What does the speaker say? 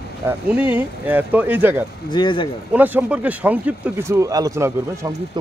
উনি তো এই জায়গার? জি, এই জায়গার। ওনার সম্পর্কে সংক্ষিপ্ত কিছু আলোচনা করবেন, সংক্ষিপ্ত।